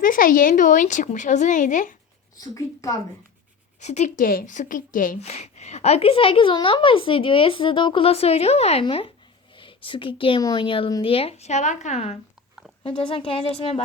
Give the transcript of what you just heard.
Arkadaşlar, yeni bir oyun çıkmış. Adı neydi? Squid Game. Stick Game. Squid Game. Arkadaşlar, herkes ondan bahsediyor ya. Size de okula söylüyorlar mı? Squid Game oynayalım diye. Şaban Kaan. Lütfen kendi resmine bak.